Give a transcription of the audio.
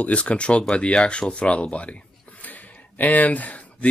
Is controlled by the actual throttle body. And